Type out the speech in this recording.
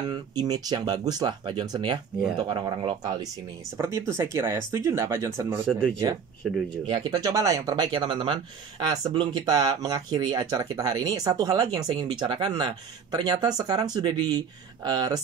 Image yang bagus lah, Pak Johnson ya, untuk orang-orang lokal di sini. Seperti itu saya kira ya. Setuju nggak, Pak Johnson, menurut Setuju, ya? Setuju. Ya, kita cobalah yang terbaik ya, teman-teman. Sebelum kita mengakhiri acara kita hari ini, satu hal lagi yang saya ingin bicarakan. Nah, ternyata sekarang sudah di